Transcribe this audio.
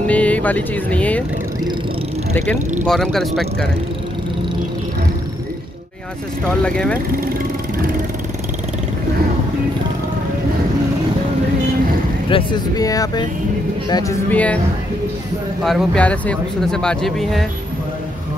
वाली चीज़ नहीं है ये, लेकिन मुहर्रम का रिस्पेक्ट करें। यहाँ से स्टॉल लगे हुए हैं, ड्रेसेस भी हैं यहाँ पे, बैचेस भी हैं और वो प्यारे से खूबसूरत से बाजे भी हैं।